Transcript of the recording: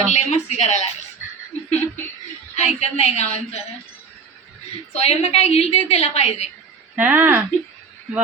लय मस्ती करायला लागली, ऐकत नाही गावांचं. स्वयं काय घेईल ते त्याला पाहिजे. हा.